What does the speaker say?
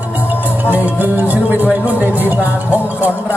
นี่คือศิลปินวัยรุ่นในทีมงานของสอน